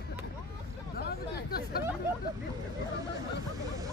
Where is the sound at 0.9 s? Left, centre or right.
Left.